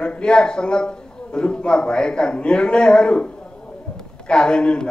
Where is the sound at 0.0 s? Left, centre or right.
Left.